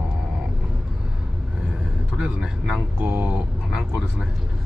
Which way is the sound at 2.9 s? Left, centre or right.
Right.